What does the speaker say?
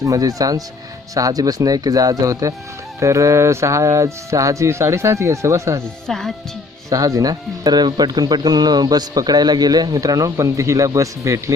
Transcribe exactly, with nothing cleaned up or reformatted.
म्हणजे चान्स सहाची बस नाही जायचं होतं. तर सहा सहाची साडेसहाची का सव्वा सहाची? सहाची. सहाची ना. तर पटकन पटकन बस पकडायला गेले मित्रांनो, पण हिला बस भेटली.